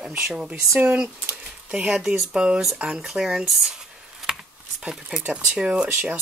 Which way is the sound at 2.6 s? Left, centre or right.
Centre.